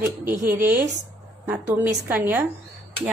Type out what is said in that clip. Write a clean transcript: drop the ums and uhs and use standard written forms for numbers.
Dihiris, nak tumiskan ya.